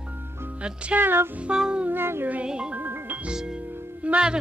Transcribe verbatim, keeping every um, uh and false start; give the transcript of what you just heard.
A telephone that rings, but